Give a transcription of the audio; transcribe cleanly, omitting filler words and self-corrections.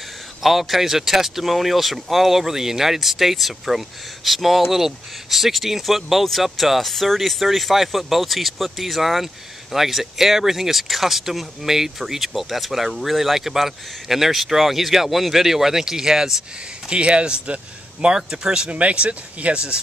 All kinds of testimonials from all over the United States, from small little 16-foot boats up to 30, 35-foot boats he's put these on. And like I said, everything is custom made for each boat. That's what I really like about them. And they're strong. He's got one video where I think he has the Mark, the person who makes it, he has his